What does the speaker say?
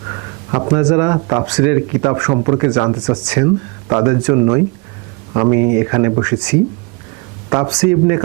আপনারা যারা তাফসিরের কিতাব সম্পর্কে জানতে চাচ্ছেন তাদের জন্যই আমি এখানে বসেছি। তাফসির ইবনে।